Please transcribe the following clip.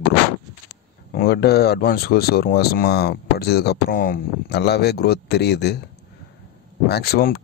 Bro. உங்கள்கிட்ட advance course ஒரு மாதமாக படித்ததுக்கப்புறம் நல்லாவே க்ரோத் தெரியுது. மேக்ஸிமம்.